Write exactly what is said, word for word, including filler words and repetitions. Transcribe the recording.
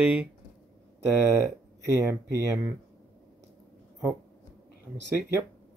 The A M P M, oh, let me see, yep.